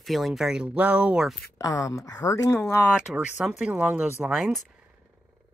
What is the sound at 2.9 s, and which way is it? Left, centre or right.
Speech, centre.